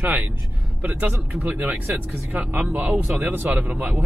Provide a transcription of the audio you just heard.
Change, but it doesn't completely make sense because you can't. I'm also on the other side of it. I'm like, well,